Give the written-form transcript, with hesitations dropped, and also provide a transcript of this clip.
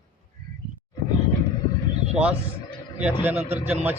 श्वास घेतल्यानंतर जन्माची.